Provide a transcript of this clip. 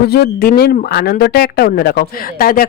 পুজোর দিনের আনন্দটা একটা অন্যরকম। তাই।